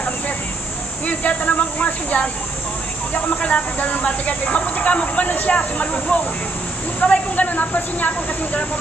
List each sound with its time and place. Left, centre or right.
1.0 s snake: left
3.2 s speech: left